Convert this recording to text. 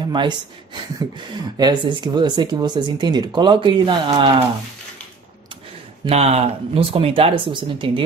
Mas eu sei que vocês entenderam. Coloca aí nos comentários se você não entendeu.